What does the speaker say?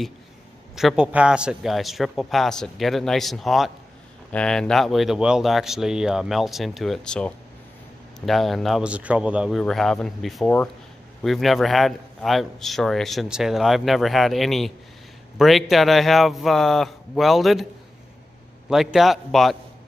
Triple pass it, guys. Triple pass it. Get it nice and hot, and that way the weld actually melts into it. So that was the trouble that we were having before. We've never had, I sorry, I shouldn't say that. I've never had any brake that I have welded like that, but